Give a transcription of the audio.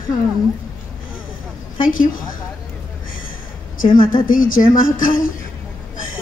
Thank you. जय माता दी, जय महाकाल।